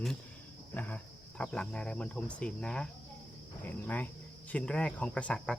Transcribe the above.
นะคะทับหลังนารายณ์บรรทมสินธุ์นะ เห็นไหมชิ้นแรกของปราสาทปรา